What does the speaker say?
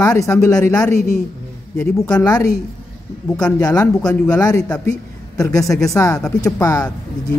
Lari sambil lari-lari nih. Jadi bukan lari, bukan jalan, bukan juga lari, tapi tergesa-gesa, tapi cepat.